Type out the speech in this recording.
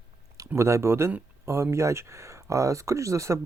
бодай би один м'яч. Скоріш за все,